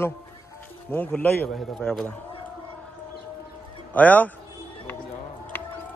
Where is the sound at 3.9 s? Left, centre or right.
Centre.